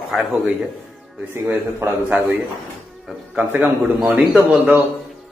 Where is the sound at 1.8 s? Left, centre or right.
Right.